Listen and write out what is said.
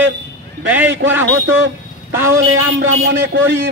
ব্যয় করা হতো, তাহলে আমরা মনে করি।